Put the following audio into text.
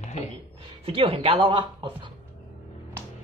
สกิลแห่งการล็อกเนาะ